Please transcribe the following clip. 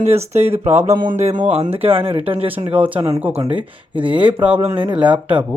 చేస్తే ఇది ప్రాబ్లం ఉందేమో, అందుకే ఆయన రిటర్న్ చేసింది కావచ్చు అని అనుకోకండి. ఇది ఏ ప్రాబ్లం లేని ల్యాప్టాప్.